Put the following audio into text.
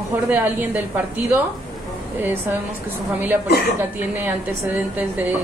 Mejor de alguien del partido. Sabemos que su familia política tiene antecedentes de